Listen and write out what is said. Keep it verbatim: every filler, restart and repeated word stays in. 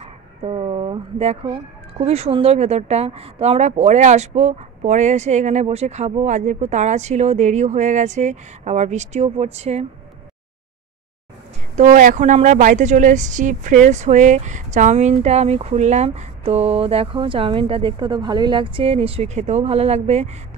তো দেখো খুবই সুন্দর ভেতরটা। তো আমরা পরে আসবো, পরে এসে এখানে বসে খাবো। আজ একটু তাড়া ছিল, দেরিও হয়ে গেছে, আবার বৃষ্টিও পড়ছে। তো এখন আমরা বাড়িতে চলে এসেছি ফ্রেশ হয়ে। চাউমিনটা আমি খুললাম, তো দেখো চাউমিনটা দেখতে তো ভালোই লাগছে, নিশ্চয়ই খেতেও ভালো লাগবে। তো।